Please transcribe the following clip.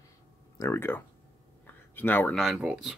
There we go. So now we're at 9 volts.